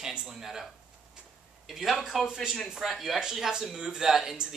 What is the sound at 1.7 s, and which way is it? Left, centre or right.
Speech, centre.